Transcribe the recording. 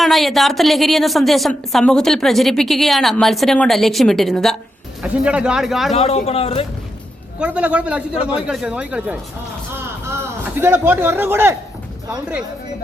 യഥാർത്ഥ ലഹരി എന്ന സന്ദേശം സമൂഹത്തിൽ പ്രചരിപ്പിക്കുകയാണ് മത്സരം കൊണ്ട് ലക്ഷ്യമിട്ടിരുന്നത്. അശ്വിൻ ചേട്ടാ, guard guard. Guard open ആവരുത്. കുഴപ്പമില്ല, കുഴപ്പമില്ല. അശ്വിൻ ചേട്ടാ, നോക്കി കളിച്ചോ, നോക്കി കളിച്ചോ. അശ്വിൻ ചേട്ടാ, പോട്ടെ, ഒരെണ്ണം കൂടെ കൗണ്ടർ.